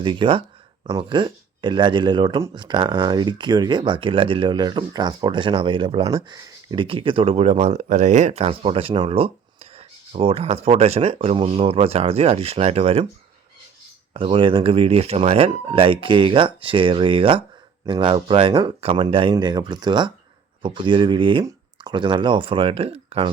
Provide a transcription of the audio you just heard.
ശ്രദ്ധിക്കുക, നമുക്ക് എല്ലാ ജില്ലയിലോട്ടും, ഇടുക്കി ഒഴികെ ബാക്കി എല്ലാ ജില്ലകളിലോട്ടും ട്രാൻസ്പോർട്ടേഷൻ അവൈലബിൾ ആണ്. ഇടുക്കിക്ക് തൊടുപുഴ വരെ ട്രാൻസ്പോർട്ടേഷനുള്ളൂ. അപ്പോൾ ട്രാൻസ്പോർട്ടേഷന് ഒരു 300 രൂപ ചാർജ് അഡീഷണലായിട്ട് വരും. അതുപോലെ നിങ്ങൾക്ക് വീഡിയോ ഇഷ്ടമായാൽ ലൈക്ക് ചെയ്യുക, ഷെയർ ചെയ്യുക, നിങ്ങളുടെ അഭിപ്രായങ്ങൾ കമൻറ്റായും രേഖപ്പെടുത്തുക. അപ്പോൾ പുതിയൊരു വീഡിയോയും കുറച്ച് നല്ല ഓഫറായിട്ട് കാണും.